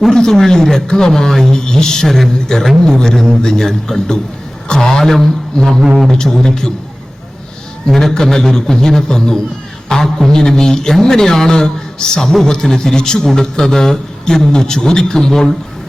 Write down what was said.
ഒരു തുള്ളി രക്തമായി ഈശ്വരൻ ഇറങ്ങി വരുന്നത് ഞാൻ കണ്ടു. കാലം നമ്മളോട് ചോദിക്കും, നിനക്ക് നല്ലൊരു കുഞ്ഞിനെ തന്നു, ആ കുഞ്ഞിനെ നീ എങ്ങനെയാണ് സമൂഹത്തിന് തിരിച്ചു കൊടുത്തത് എന്ന് ചോദിക്കുമ്പോൾ.